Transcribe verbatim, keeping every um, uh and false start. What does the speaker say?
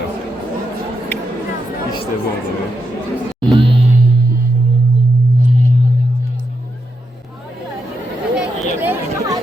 İşte bu adamı.